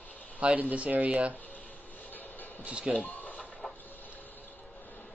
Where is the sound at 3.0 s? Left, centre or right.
Left.